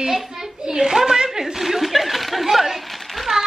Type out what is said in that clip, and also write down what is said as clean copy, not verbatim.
Why am I opening this? Is your gift.